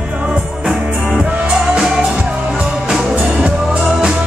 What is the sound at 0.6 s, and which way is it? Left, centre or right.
Music, centre.